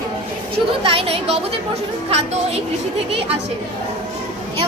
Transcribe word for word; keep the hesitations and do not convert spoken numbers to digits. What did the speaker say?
শুধু তাই নয়, গবাদি পশুর খাদ্য এই কৃষি থেকেই আসে।